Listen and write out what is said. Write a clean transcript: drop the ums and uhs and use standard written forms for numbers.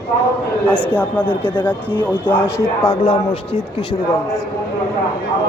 আজকে আপনাদেরকে দেখাচ্ছি ঐতিহাসিক পাগলা মসজিদ, কিশোরগঞ্জ।